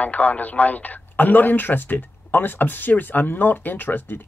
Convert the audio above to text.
Mankind has made. I'm not interested. Honest, I'm serious. I'm not interested.